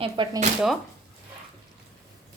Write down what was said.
ఎప్పటి నుంచో.